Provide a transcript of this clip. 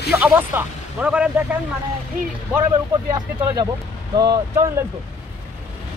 কি অবস্থা মনে করেন দেখেন, মানে এই বরফের উপর দিয়ে আজকে চলে যাব। তো চলেন, let's go.